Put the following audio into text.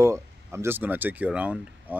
I'm just gonna take you around.